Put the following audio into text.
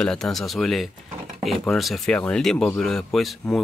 La tanza suele ponerse fea con el tiempo, pero después muy